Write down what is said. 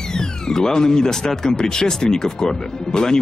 Главным недостатком предшественников Корда была